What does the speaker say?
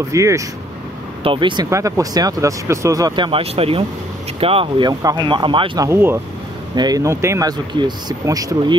Rodovias, talvez 50% dessas pessoas ou até mais estariam de carro, e é um carro a mais na rua, né? E não tem mais o que se construir.